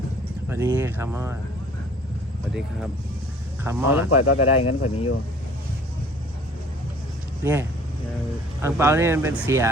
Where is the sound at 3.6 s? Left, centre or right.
Centre.